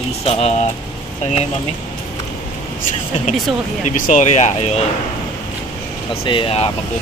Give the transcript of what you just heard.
Sa saan nga yun, mami? Sa Divisoria. Divisoria, ayun. Kasi.